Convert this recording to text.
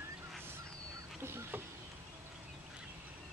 (no speech)